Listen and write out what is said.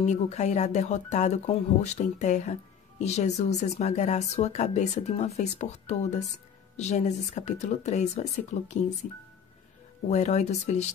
Inimigo cairá derrotado com o rosto em terra, e Jesus esmagará sua cabeça de uma vez por todas. Gênesis capítulo 3, versículo 15. O herói dos filisteus.